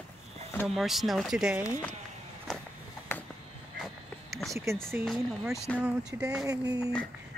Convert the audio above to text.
No more snow today. As you can see, no more snow today.